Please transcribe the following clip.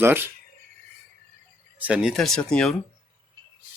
Sen niye ters yattın yavrum?